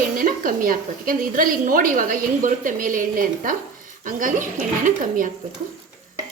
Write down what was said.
ಎಣ್ಣೆನ ಕಮ್ಮಿ ಹಾಕ್ಬೇಕು. ಯಾಕೆಂದರೆ ಇದರಲ್ಲಿ ಈಗ ನೋಡಿ ಇವಾಗ ಹೆಂಗೆ ಬರುತ್ತೆ ಮೇಲೆ ಎಣ್ಣೆ ಅಂತ. ಹಂಗಾಗಿ ಎಣ್ಣೆನ ಕಮ್ಮಿ ಹಾಕಬೇಕು.